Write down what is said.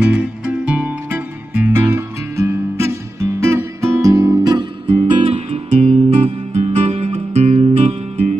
(no speech)